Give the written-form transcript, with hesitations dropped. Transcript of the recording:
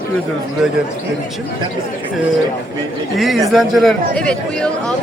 Teşekkür ediyoruz buraya geldikleri için. İyi izlenceler. Evet, bu yıl.